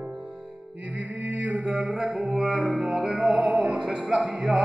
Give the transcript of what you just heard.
Y vivir del recuerdo de noches plateadas.